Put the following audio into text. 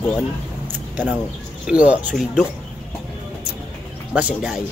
Kuan kanang sweldo. Basin dai.